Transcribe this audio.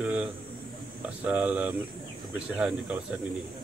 Pasal kebersihan di kawasan ini.